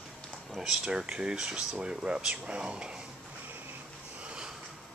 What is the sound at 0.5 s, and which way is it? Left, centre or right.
Speech, centre.